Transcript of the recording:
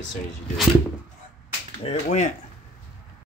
As soon as you do. There it went.